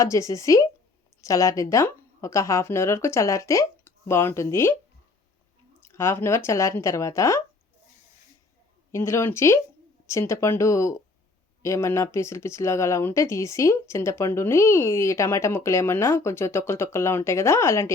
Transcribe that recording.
Of చేసేసి చల్లారనిద్దాం. ఒక half an hour వరకు చల్లారితే బాగుంటుంది. Half an hour చల్లారిన తర్వాత ఇందులోంచి చింతపండు ఏమన్నా పీసులు పీసులాగా అలా ఉంటే తీసి, చింతపండుని టమాటా ముక్కలు ఏమన్నా కొంచెం తొక్కలు తొక్కల్లా ఉంటాయి కదా, అలాంటి.